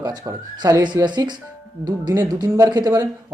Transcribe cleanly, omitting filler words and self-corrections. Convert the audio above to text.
কাজ করে। সাইলেসিয়া 6 দিনে 2-3 বার খেতে পারেন।